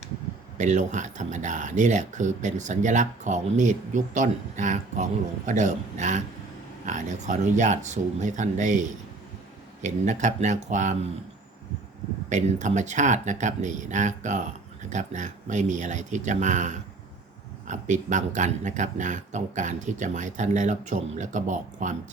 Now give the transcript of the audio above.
เป็นโลหะธรรมดานี่แหละคือเป็นสัญลักษณ์ของมีดยุคต้นนะของหลวงพ่อเดิมนะ เดี๋ยวขออนุญาตซูมให้ท่านได้ เห็นนะครับนะความ เป็นธรรมชาตินะครับนี่นะก็นะครับนะไม่มีอะไรที่จะมา ปิดบังกันนะครับนะต้องการที่จะมาให้ท่านได้รับชม แล้วก็บอกความ